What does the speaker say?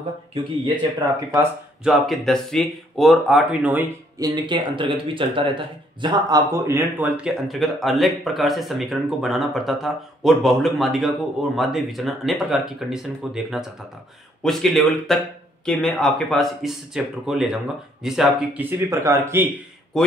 क्योंकि ये चैप्टर आपके पास जो आपके 10वीं और 8वीं 9वीं इनके अंतर्गत भी चलता रहता है, जहां आपको 11th 12th के अंतर्गत अलग प्रकार से समीकरण को बनाना पड़ता था और बहुलक माध्यिका को और माध्य विचलन अन्य प्रकार की कंडीशन को देखना चाहता था, उसके लेवल तक के मैं आपके पास इस चैप्टर को ले जाऊंगा, जिससे आपकी किसी भी प्रकार की कोई।